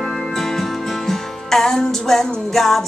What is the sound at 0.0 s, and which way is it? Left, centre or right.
Music, centre.